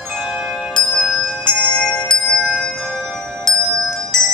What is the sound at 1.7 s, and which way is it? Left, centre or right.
Music, centre.